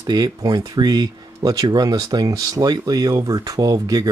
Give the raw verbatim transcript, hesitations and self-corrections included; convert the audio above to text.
The eight point three lets you run this thing slightly over twelve gigahertz.